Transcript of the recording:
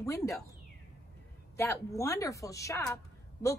Window. That wonderful shop.